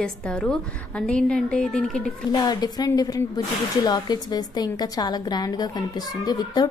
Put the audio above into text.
చేస్తారు. అండ్ ఏంటంటే దీనికి ఇలా డిఫరెంట్ డిఫరెంట్ బుజ్జి బుజ్జి లాకెట్స్ వేస్తే ఇంకా చాలా గ్రాండ్గా కనిపిస్తుంది. వితౌట్.